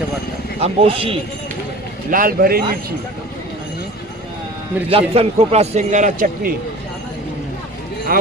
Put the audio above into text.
आंबोशी, लाल भरी मिरची, मिरची. लसण खोबरा शेंगदाणा चटणी.